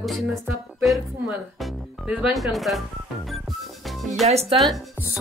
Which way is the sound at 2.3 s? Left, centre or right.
Centre.